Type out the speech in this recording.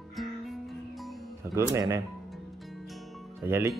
Thợ cước này anh em. Dây lít.